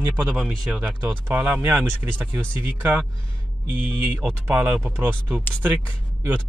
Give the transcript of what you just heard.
Nie podoba mi się, jak to odpala. Miałem już kiedyś takiego Civica i odpalał po prostu pstryk i